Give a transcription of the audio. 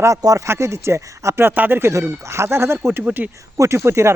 কর ফাঁকি দিচ্ছে আপনারা তাদেরকে ধরুন। হাজার হাজার কোটিপতিরা।